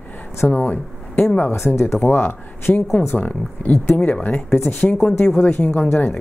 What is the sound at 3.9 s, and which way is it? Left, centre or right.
Speech, left.